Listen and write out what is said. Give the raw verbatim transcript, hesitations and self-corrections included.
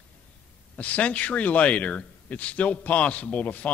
A century later, it's still possible to find.